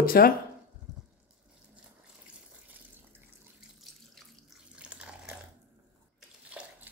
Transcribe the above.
Butter.